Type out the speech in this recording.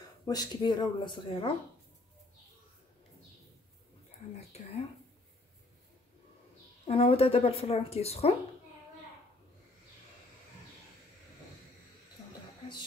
واش كبيرة ولا صغيرة بحال هكايا. أنا وضع دابا الفران كيسخن. بهذا.